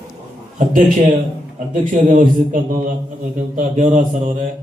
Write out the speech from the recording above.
ಅಧ್ಯಕ್ಷತೆ ವಹಿಸಿರ್ತಕ್ಕಂಥ ದೇವರಾಜ್ ಸರ್ ಅವರೇ.